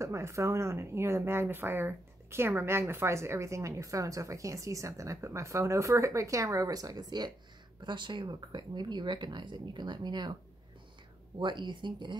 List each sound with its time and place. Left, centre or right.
0.0 s speech: right
7.8 s speech: right
11.3 s speech: right